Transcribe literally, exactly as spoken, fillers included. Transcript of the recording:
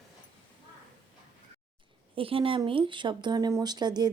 এখানে আমি সব ধরনের মশলা দিয়ে।